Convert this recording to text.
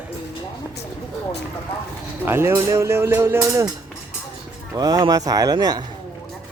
เร็วเร็วเร็วเร็วเร็วเร็ว ว้ามาสายแล้วเนี่ย